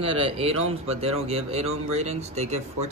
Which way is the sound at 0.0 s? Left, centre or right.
Right.